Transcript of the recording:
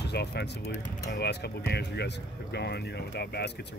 Offensively, the last couple of games you guys have gone, without baskets or